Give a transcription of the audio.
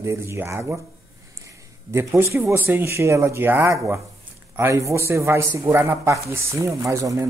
Dele de água. Depois que você encher ela de água, aí você vai segurar na parte de cima, mais ou menos.